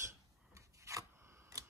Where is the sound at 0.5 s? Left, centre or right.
Right.